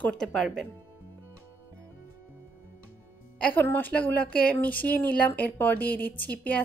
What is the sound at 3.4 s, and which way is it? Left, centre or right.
A woman's voice, centre.